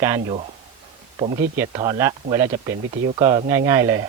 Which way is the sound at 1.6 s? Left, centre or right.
Centre.